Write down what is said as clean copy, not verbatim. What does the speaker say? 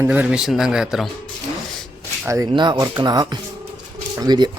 இந்த மாதிரி மிஷின் தாங்க ஏற்றுறோம். அது என்ன ஒர்க்குனா வீடியோ.